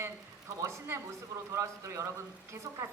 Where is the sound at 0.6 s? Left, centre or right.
Right.